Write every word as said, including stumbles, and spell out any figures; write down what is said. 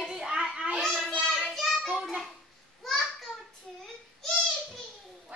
I I Welcome to Evie.